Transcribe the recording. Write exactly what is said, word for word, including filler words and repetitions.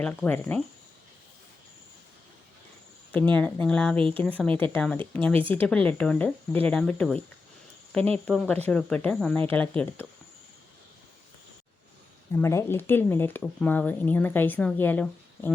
ഇളക്കുമായിരുന്നേ. പിന്നെയാണ് നിങ്ങൾ ആ വേവിക്കുന്ന സമയത്ത് ഇട്ടാൽ മതി. ഞാൻ വെജിറ്റബിളിലിട്ടുകൊണ്ട് ഇതിലിടാൻ വിട്ടുപോയി. പിന്നെ ഇപ്പം കുറച്ചുകൂടി ഉപ്പിട്ട് നന്നായിട്ട് ഇളക്കിയെടുത്തു. നമ്മുടെ ലിറ്റിൽ മില്ലറ്റ് ഉപ്പുമാവ് ഇനിയൊന്ന് കഴിച്ചു നോക്കിയാലോ?